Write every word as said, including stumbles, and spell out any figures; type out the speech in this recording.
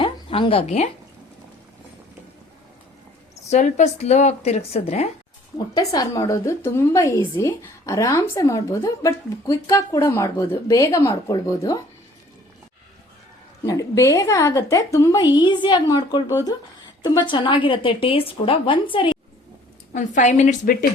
ಹಂಗಾಗಿ ಸ್ವಲ್ಪ ಸ್ಲೋ ಆಗಿ ತಿರುಗಿಸಿದ್ರೆ ಮೊಟ್ಟೆ ಸಾರು ಮಾಡೋದು ತುಂಬ ಈಸಿ, ಆರಾಮ್ಸೆ ಮಾಡ್ಬೋದು. ಬಟ್ ಕ್ವಿಕ್ಕಾಗಿ ಕೂಡ ಮಾಡ್ಬೋದು, ಬೇಗ ಮಾಡ್ಕೊಳ್ಬೋದು. ನೋಡಿ, ಬೇಗ ಆಗುತ್ತೆ, ತುಂಬ ಈಸಿಯಾಗಿ ಮಾಡ್ಕೊಳ್ಬೋದು, ತುಂಬ ಚೆನ್ನಾಗಿರುತ್ತೆ ಟೇಸ್ಟ್ ಕೂಡ. ಒಂದ್ಸರಿ ಒಂದು ಫೈವ್ ಮಿನಿಟ್ಸ್ ಬಿಟ್ಟು.